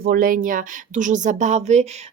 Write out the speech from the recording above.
Zadowolenia, dużo zabawy.